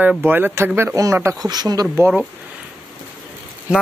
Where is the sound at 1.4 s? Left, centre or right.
Right.